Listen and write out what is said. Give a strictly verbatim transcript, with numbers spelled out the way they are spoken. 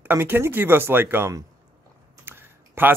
I mean, can you give us like um.